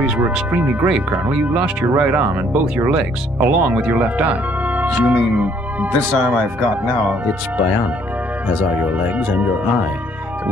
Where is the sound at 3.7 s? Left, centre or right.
Centre.